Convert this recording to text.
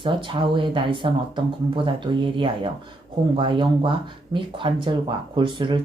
좌우의 날선 어떤 검보다도 예리하여 혼과 영과 및 관절과 골수를.